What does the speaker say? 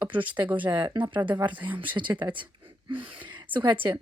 Oprócz tego, że naprawdę warto ją przeczytać. Słuchajcie,